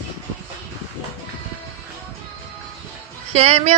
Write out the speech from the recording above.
前面。